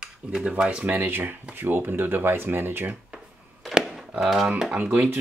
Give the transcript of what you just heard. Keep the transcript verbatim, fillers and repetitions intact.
In the device manager, if you open the device manager, um, I'm going to